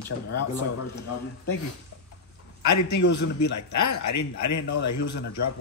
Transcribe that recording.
Each other out. So, Good luck birthday, doggy. Thank you. I didn't think it was gonna be like that. I didn't know that he was gonna drop.